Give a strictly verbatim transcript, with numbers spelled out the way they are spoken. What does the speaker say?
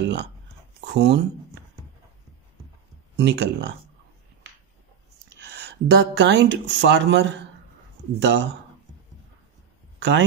खून निकलना। The kind farmer, the kind.